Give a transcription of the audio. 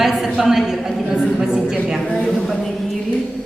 Панагир 11 сентября. Το Πανηγύρι.